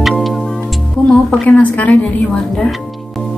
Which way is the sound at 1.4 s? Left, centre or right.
Left.